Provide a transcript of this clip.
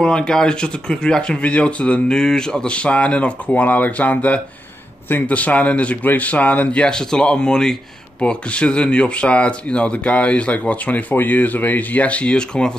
Going on, guys? Just a quick reaction video to the news of the signing of Kwon Alexander. I think the signing is a great signing. Yes, it's a lot of money, but considering the upside, you know, the guy is like, what, 24 years of age. Yes, he is coming off a